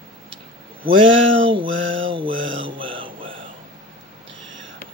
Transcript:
Well, well, well, well, well.